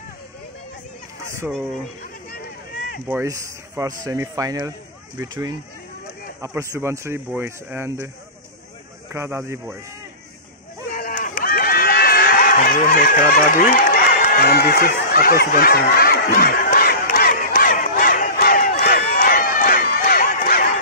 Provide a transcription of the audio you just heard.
So boys first semi-final between Upper Subansiri boys and Kra Daadi boys. वो है Kra Daadi and this is Upper Subansiri.